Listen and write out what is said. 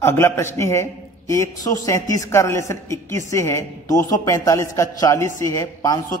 अगला प्रश्न है, 137 का रिलेशन 21 से है, 245 का 40 से है, 500।